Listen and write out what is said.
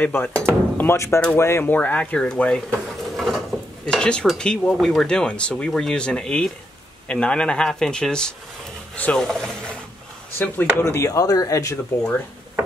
But a much better way, a more accurate way, is just repeat what we were doing. So we were using 8 and 9.5 inches. So simply go to the other edge of the board.